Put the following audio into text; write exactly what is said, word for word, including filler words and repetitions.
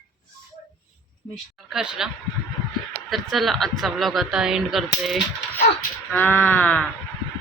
Mister खाशील. तर चला, आजचा ब्लॉग आता एंड करतोय. हां.